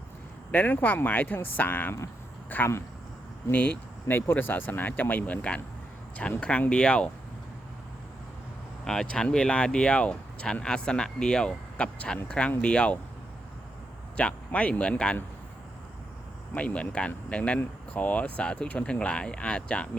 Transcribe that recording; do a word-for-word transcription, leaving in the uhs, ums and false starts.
ดังนั้นความหมายทั้งสามคำนี้ในพุทธศาสนาจะไม่เหมือนกัน ฉันครั้งเดียว ฉันเวลาเดียว ฉันอาสนะเดียว กับฉันครั้งเดียว จะไม่เหมือนกัน ไม่เหมือนกัน ดังนั้นขอสาธุชนทั้งหลายอาจจะมี